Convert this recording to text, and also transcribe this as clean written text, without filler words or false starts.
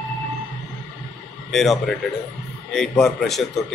Air operated 8 bar pressure తోటి.